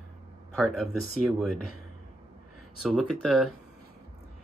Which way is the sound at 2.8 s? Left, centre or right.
Centre.